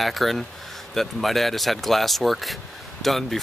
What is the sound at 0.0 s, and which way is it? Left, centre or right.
Speech, centre.